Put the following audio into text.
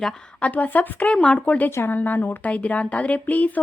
ಅಥವಾ ಸಬ್ಸ್ಕ್ರೈಬ್ ಮಾಡ್ಕೊಳ್ದೆ ಚಾನಲ್ನ ನೋಡ್ತಾ ಇದ್ದೀರಾ ಅಂತಾದರೆ ಪ್ಲೀಸ್.